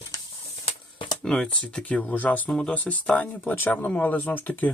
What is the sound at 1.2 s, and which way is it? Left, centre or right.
Speech, centre.